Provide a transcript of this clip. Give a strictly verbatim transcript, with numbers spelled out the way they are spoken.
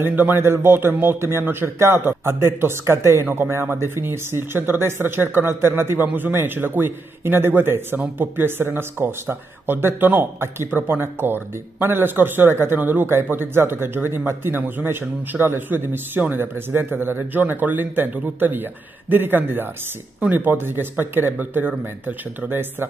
All'indomani del voto in molti mi hanno cercato, ha detto Scateno, come ama definirsi, il centrodestra cerca un'alternativa a Musumeci, la cui inadeguatezza non può più essere nascosta. Ho detto no a chi propone accordi. Ma nelle scorse ore Cateno De Luca ha ipotizzato che giovedì mattina Musumeci annuncerà le sue dimissioni da presidente della regione con l'intento tuttavia di ricandidarsi. Un'ipotesi che spaccherebbe ulteriormente il centrodestra.